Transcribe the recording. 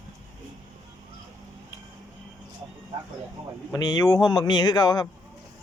วันนี้อยู่ห้องบักมีคือเก่าครับ